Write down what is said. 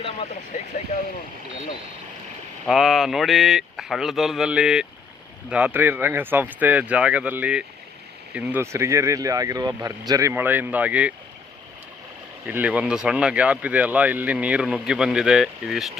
ಮಾತ್ರ ಸೈಕ್ ಸೈಕ್ ಆದ ನೋಡ್ತೀವಿ ಎಲ್ಲವೂ. ನೋಡಿ, ಹಳ್ಳದೊಲದಲ್ಲಿ ಧಾತ್ರಿ ರಂಗ ಸಂಸ್ಥೆಯ ಜಾಗದಲ್ಲಿ ಇಂದು ಸಿರಿಗೇರಿಯಲ್ಲಿ ಆಗಿರುವ ಭರ್ಜರಿ ಮಳೆಯಿಂದಾಗಿ ಇಲ್ಲಿ ಒಂದು ಸಣ್ಣ ಗ್ಯಾಪ್ ಇದೆಯಲ್ಲ, ಇಲ್ಲಿ ನೀರು ನುಗ್ಗಿ ಬಂದಿದೆ. ಇದಿಷ್ಟು.